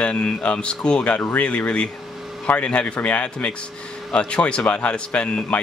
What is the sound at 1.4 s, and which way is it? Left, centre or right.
Speech, left.